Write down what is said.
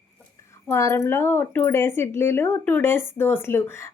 వారంలో 2 డేస్ ఇడ్లీలు, 2 డేస్ దోశలు.